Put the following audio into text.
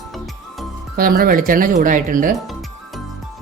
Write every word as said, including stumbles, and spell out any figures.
അപ്പോൾ നമ്മുടെ വെളിച്ചെണ്ണ ചൂടായിട്ടുണ്ട്.